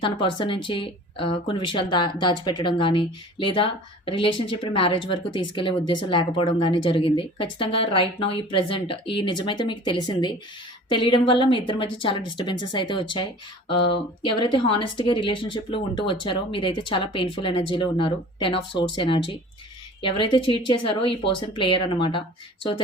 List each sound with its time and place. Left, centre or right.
0.0 s speech: left
13.7 s speech: left